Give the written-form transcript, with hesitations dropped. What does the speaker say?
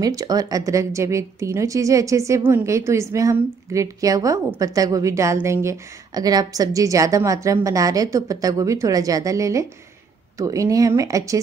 मिर्च और अदरक। जब ये तीनों चीज़ें अच्छे से भून गई तो इसमें हम ग्रेट किया हुआ वो पत्ता गोभी डाल देंगे। अगर आप सब्जी ज़्यादा मात्रा में बना रहे हैं तो पत्ता गोभी थोड़ा ज़्यादा ले लें। तो इन्हें हमें अच्छे